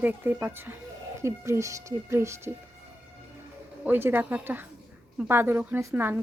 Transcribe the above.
দেখতেই পাচ্ছ কি বৃষ্টি বৃষ্টি। ওই যে দেখো একটা বাদর ওখানে স্নান।